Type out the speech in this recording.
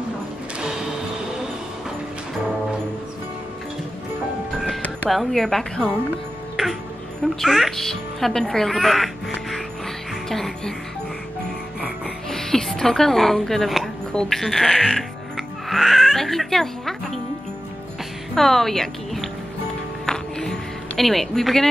Well, we are back home from church. Have been for a little bit. Jonathan. He's still got a little bit of a cold sometimes. But he's still happy. Oh, yucky. Anyway, we were gonna